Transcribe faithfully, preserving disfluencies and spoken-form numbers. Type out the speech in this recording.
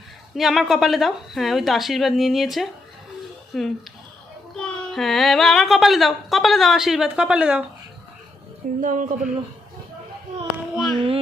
নিয়ে আমার কপালে দাও। হ্যাঁ, ওই তো আশীর্বাদ নিয়ে নিয়েছে। হুম, হ্যাঁ, এবার আমার কপালে দাও, কপালে দাও আশীর্বাদ, কপালে দাও। হুম, দাও আমার কপালে দাও। হুম।